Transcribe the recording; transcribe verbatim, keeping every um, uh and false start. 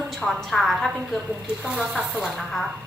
ช้อนชา ถ้าเป็นเกลือปรุงทิพย์ต้องลดสัดส่วนนะคะ